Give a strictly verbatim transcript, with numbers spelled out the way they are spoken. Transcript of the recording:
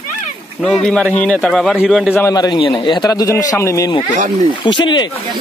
নবী মারে হিনে তার বাবার হিরো আন্টি জামাই মারে নিয়ে নেয়, এ তারা দুজন সামনে মেন মুখে বুঝছেন রে।